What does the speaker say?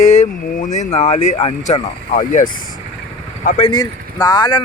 3, 4, 5 എണ്ണം. ആ യെസ്. അപ്പോൾ ഇനി 4.